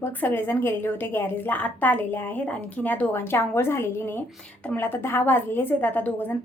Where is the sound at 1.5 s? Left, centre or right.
Left.